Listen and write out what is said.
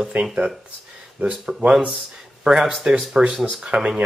Think that this once, perhaps this person is coming